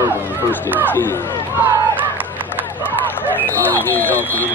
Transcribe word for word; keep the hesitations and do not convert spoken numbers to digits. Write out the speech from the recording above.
Line, first and ten. Hands off to number